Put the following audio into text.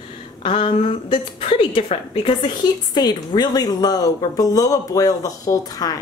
That's pretty different because the heat stayed really low. We're below a boil the whole time.